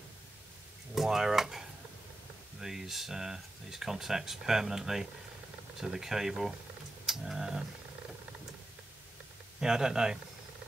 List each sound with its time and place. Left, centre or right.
0.9 s speech: centre
9.6 s speech: centre